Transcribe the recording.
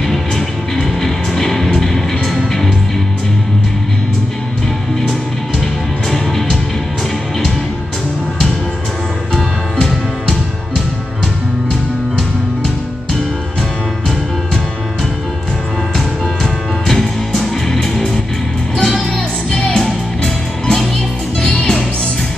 Gonna stay, been here for years.